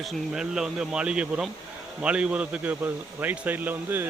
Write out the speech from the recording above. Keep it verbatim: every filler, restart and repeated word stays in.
மேலே வந்து மாளிகைபுரம், மாளிகைபுரத்துக்கு இப்போ ரைட் சைடில் வந்து.